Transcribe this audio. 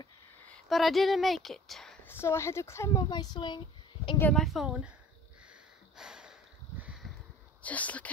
But I didn't make it, so I had to climb up my swing and get my phone. Just look.